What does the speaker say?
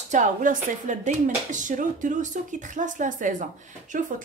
الشتاء ولا الصيف ولا، دائما اشرو trousseau كي تخلص la saison. شوفوا.